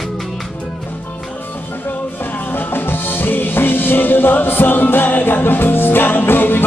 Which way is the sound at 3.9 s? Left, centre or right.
Left.